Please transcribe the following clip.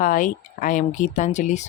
Hi, I am Geethanjali.